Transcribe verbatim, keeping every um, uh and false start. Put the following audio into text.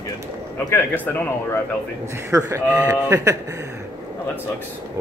Good. Okay, I guess they don't all arrive healthy. Um, oh, that sucks.